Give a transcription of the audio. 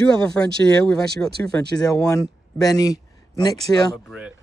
Do have a Frenchie here. We've actually got two Frenchies here. One, Benny, Nick's here. I'm a Brit.